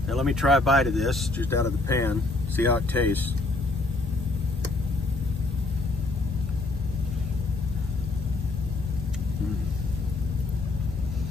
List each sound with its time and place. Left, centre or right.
0.1 s speech: centre